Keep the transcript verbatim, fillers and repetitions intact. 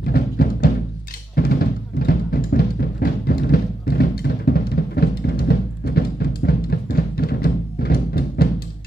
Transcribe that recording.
(no speech)